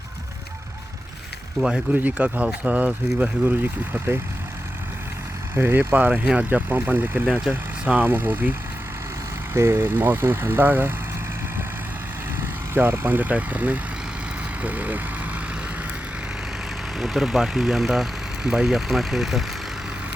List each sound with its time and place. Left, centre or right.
1.9 s speech: right
3.4 s speech: right
5.5 s speech: right
5.9 s speech: right
9.5 s speech: right
12.7 s speech: right
17.0 s speech: centre